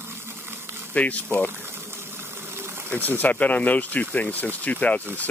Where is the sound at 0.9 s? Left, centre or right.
Left.